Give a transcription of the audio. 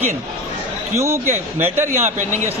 लेकिन क्योंकि मैटर यहाँ पेंडिंग है।